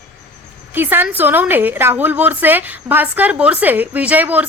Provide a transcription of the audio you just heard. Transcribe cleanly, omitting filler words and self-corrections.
Kisan Sonawane, Rahul Borse, Bhaskar Borse, Vijay Borse.